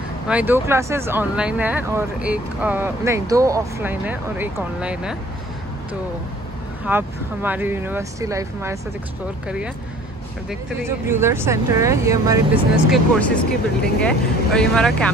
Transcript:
हमारी दो classes online है और एक नहीं, दो ऑफलाइन है और एक ऑनलाइन है। तो आप हमारी यूनिवर्सिटी लाइफ हमारे साथ एक्सप्लोर करिए और देखते रहिए। जो ब्यूलर सेंटर है ये हमारे बिजनेस के कोर्सेज़ की बिल्डिंग है और ये हमारा।